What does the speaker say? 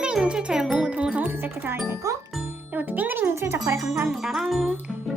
빙그리님 출처 이런 몽구 동우성 두 세트 들어가게 되고, 이것도 빙그리님 출처 거래 감사합니다랑.